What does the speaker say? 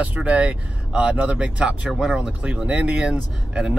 Yesterday, another big top tier winner on the Cleveland Indians, and